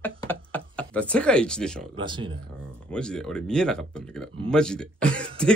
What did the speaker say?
だ世界一でしょ。らしいね。うん、マジで俺見えなかったんだけど、マジで。手